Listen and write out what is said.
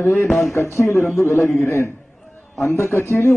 நான் கட்சியிலிருந்து விலகுகிறேன். அந்த கட்சியிலும்.